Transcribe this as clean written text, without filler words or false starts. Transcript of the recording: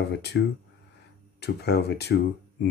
Over 2 to pi over 2.